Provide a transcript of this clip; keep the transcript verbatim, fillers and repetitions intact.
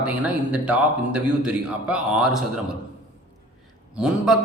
பார்த்தீங்கன்னா இந்த டாப் இந்த வியூ தெரியும். அப்போ ஆறு சதுரம் வரும். முன்பக்கம்.